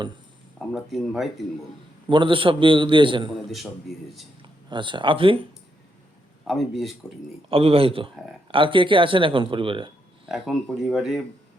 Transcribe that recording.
আমরা তিন ভাই তিন বোন। বোনেদের সব বিয়ে দিয়েছেন? বোনেদের সব বিয়ে হয়েছে। আচ্ছা, আপনি? আমি বিয়ে করিনি। অবিবাহিত? হ্যাঁ। আর কে কে আছেন এখন পরিবারে? এখন পরিবারে